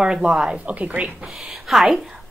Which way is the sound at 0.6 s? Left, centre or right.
Right.